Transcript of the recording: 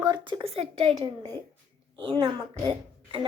കുറച്ചൊക്കെ സെറ്റായിട്ടുണ്ട്. ഇനി നമുക്ക്.